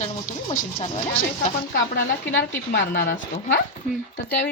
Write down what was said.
मग तुम्ही मशीन चालवायला शकता. आपण कापडाला किनार टीप मारणार असतो हा, तर त्यावेळी.